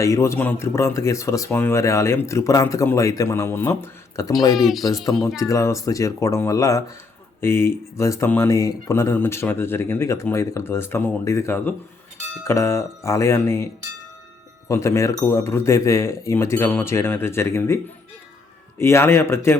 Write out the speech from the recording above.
ఈరోజు మనం త్రిపురాంతకేశ్వర స్వామివారి ఆలయం త్రిపురాంతకంలో అయితే మనం ఉన్నాం. గతంలో ఇది ధ్వజస్తంభం శిథిలావస్థ చేరుకోవడం వల్ల ఈ ధ్వజస్తంభాన్ని పునర్నిర్మించడం అయితే జరిగింది. గతంలో అయితే ఇక్కడ ధ్వజస్తంభం ఉండేది కాదు. ఇక్కడ ఆలయాన్ని కొంతమేరకు అభివృద్ధి అయితే ఈ మధ్యకాలంలో చేయడం అయితే జరిగింది. ఈ ఆలయ ప్రత్యేక.